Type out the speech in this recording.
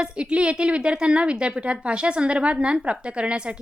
Italy येथील विद्यार्थ्यांना विद्यापीठात भाषा संदर्भात ज्ञान प्राप्त करण्यासाठी.